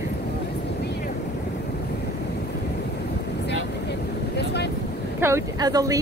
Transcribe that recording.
Who's the leader? This one? Coach, the leader.